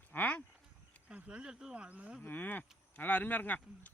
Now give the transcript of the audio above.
ஆ? என் friend எடுத்துருவான். நல்லா அருமையாக இருக்குங்க.